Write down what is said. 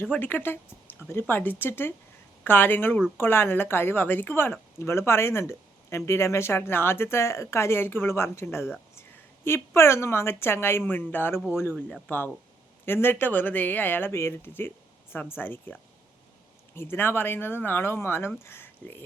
പഠിക്കട്ടെ, അവർ പഠിച്ചിട്ട് കാര്യങ്ങൾ ഉൾക്കൊള്ളാനുള്ള കഴിവ് അവർക്ക് വേണം. ഇവൾ പറയുന്നുണ്ട്, MT രമേശേട്ടൻ ആദ്യത്തെ കാര്യമായിരിക്കും ഇവൾ പറഞ്ഞിട്ടുണ്ടാവുക. ഇപ്പോഴൊന്നും മകച്ചങ്ങായി മിണ്ടാറ് പോലുമില്ല പാവം. എന്നിട്ട് വെറുതെ അയാളെ പേരിട്ടിട്ട് സംസാരിക്കുക. ഇതിനാ പറയുന്നത് നാണവും മാനം.